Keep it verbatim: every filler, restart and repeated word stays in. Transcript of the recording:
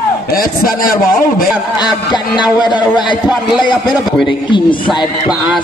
It's an air ball. And again now with a right hand layup with the inside pass.